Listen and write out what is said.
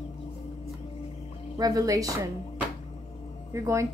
Revelation. You're going